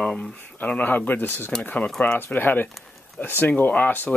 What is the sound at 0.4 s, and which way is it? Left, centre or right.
Speech, left.